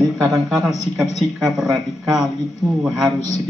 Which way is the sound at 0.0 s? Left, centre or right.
Centre.